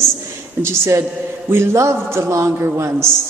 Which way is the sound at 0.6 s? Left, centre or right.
Right.